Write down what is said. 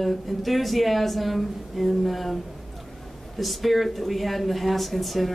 The enthusiasm and the spirit that we had in the Haskayne Center.